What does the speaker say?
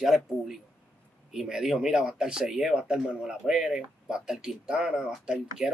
Públicos. Y me dijo, mira, va a estar Selle, va a estar Manuela Pérez, va a estar Quintana, va a estar... Quiero.